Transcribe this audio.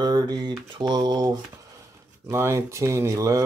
30, 12, 19, 11.